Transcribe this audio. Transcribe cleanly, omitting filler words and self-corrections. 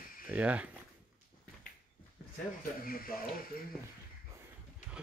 But yeah. The tables don't even look that old, do they?